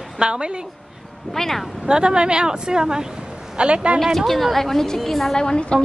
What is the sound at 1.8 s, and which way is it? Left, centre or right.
Speech, right.